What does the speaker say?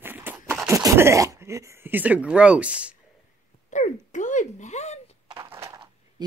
These are gross. They're good, man. You